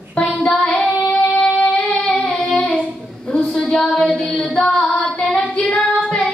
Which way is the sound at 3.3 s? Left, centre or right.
Centre.